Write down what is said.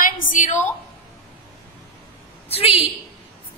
0.03.